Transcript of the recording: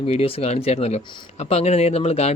Videos കാണിച്ചായിരുന്നല്ലോ. അപ്പോൾ അങ്ങനെ നേരെ നമ്മൾ.